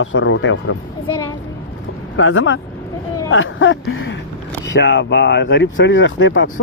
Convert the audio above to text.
سره روټۍ وخورم. زه راځم. راځم. شاباش، غریب سړی خدای پاک.